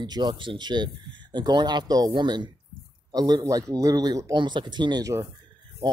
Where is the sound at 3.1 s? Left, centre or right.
Right.